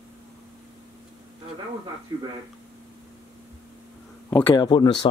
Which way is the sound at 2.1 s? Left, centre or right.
Centre.